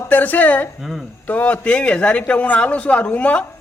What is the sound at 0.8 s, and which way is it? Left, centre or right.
Speech, centre.